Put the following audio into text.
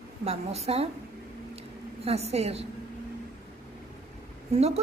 Vamos a hacer, no con